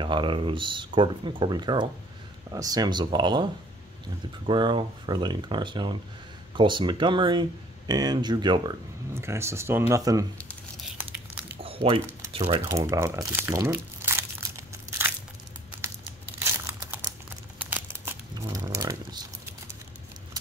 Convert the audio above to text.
Autos, Corbin Carroll, Sam Zavala, Anthony Peguero, Fredley Encarnacion, Colson Montgomery, and Drew Gilbert. Okay, so still nothing quite to write home about at this moment. All right.